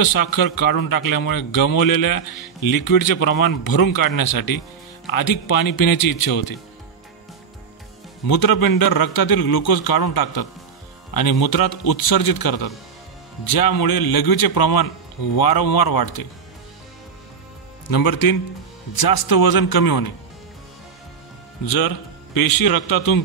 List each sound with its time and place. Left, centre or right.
0.0 s a man's voice: left
8.3 s a man's voice: left
17.8 s a man's voice: left
21.6 s a man's voice: left